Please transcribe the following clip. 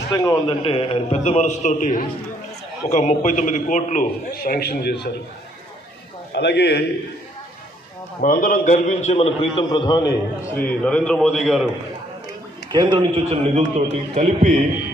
కష్టంగా ఉందంటే ఆయన పెద్ద మనసుతోటి ఒక 39 కోట్లు శాంక్షన్ చేశారు. అలాగే మనందరం గర్వించే మన ప్రీతం ప్రధాని శ్రీ నరేంద్ర మోదీ గారు కేంద్రం నుంచి వచ్చిన నిధులతోటి కలిపి.